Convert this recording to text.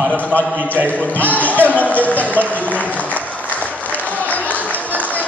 भारत माँ की जय होती। मंदिर तक मंदिर।